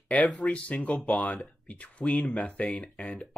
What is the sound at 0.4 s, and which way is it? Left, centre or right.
Speech, left.